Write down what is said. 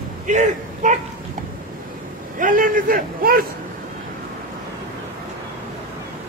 İleri bak! Yerlerinizi marş!